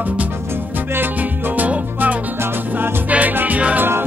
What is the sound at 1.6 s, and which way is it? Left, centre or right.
Music, right.